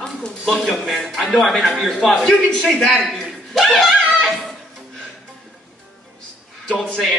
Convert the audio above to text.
Look, young man, I know I may not be your father. You can say that again. Don't say